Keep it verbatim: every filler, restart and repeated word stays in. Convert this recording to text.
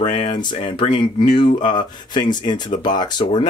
Brands and bringing new uh, things into the box. So we're not